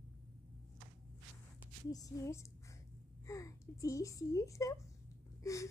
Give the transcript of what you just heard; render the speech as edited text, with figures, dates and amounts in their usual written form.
Do you see yourself? Do you see yourself?